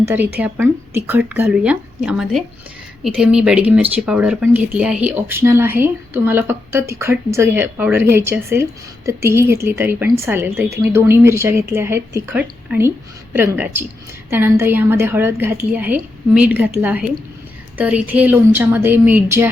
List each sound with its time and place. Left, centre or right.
0.0 s speech: centre